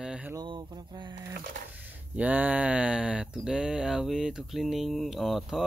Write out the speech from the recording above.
Hello friend. Yeah, today I will to cleaning or.